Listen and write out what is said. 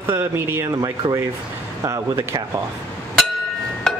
The media in the microwave with a cap off.